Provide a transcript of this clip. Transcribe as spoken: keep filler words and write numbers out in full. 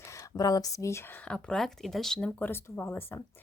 Брала в свій проект і далі ним користувалася.